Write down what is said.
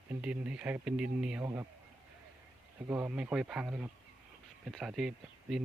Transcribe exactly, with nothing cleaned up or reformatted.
เป็นดินคล้ายๆกับเป็นดินเหนียวครับ แล้วก็ไม่ค่อยพังนะครับ เป็นสระที่แบบดิน